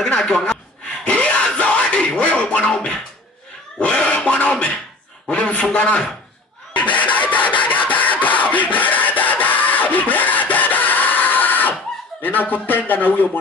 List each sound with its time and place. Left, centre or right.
0.0 s speech: centre
1.0 s music: left
2.0 s a sound: centre
3.8 s a man's voice: centre
6.7 s a sound: left
12.2 s a man's voice: left